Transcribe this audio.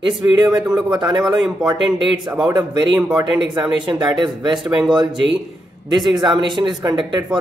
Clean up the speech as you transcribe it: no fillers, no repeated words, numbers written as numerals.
इस वीडियो में तुम लोग को बताने वाला हूँ important dates about a very important examination, that is West Bengal JEE. This examination is conducted for